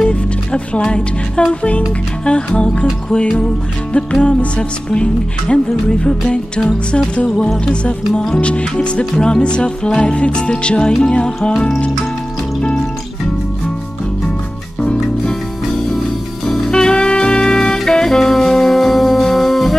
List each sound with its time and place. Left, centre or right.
0.0 s music: centre
7.6 s music: left
14.8 s music: centre
16.4 s music: centre